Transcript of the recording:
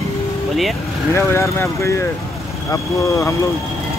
बोलिए। मीना बाजार में आपको हम लोग।